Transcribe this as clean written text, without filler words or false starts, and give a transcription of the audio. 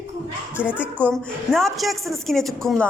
Kinetik kum. Ne yapacaksınız kinetik kumla?